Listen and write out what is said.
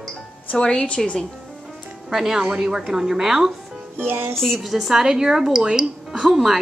So what are you choosing? Right now, what are you working on? Your mouth? Yes. So you've decided you're a boy. Oh my